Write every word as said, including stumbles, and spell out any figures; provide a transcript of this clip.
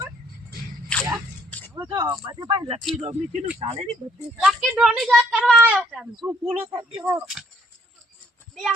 હવે તો બધે ભાઈ લકી ડોમની કીધું ચાલે ની બધે. લકી ડ્રોની જ વાત કરવા આવ્યો છે. શું બોલો તમે હો? બે.